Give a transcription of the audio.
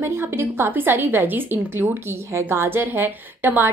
मैंने यहाँ पे देखो काफ़ी सारी वेजीज इंक्लूड की है, गाजर है, टमाटर।